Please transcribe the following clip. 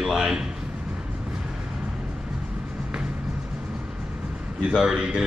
Line. He's already going to